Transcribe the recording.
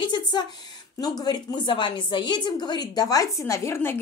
Встретиться. Ну, говорит, мы за вами заедем, говорит, давайте, наверное,